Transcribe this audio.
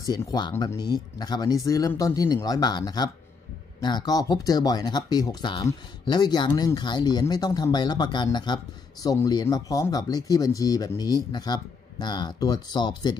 เสียนขวางแบบนี้นะครับอันนี้ซื้อเริ่มต้นที่100 บาทนะครับ ก็พบเจอบ่อยนะครับปี63แล้วอีกอย่างหนึ่งขายเหรียญไม่ต้องทำใบรับประกันนะครับส่งเหรียญมาพร้อมกับเลขที่บัญชีแบบนี้นะครับ ตรวจสอบเสร็จ